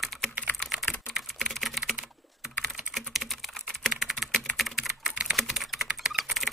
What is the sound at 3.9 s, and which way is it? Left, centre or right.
Typing, centre.